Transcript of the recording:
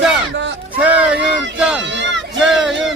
최윤장! 최윤.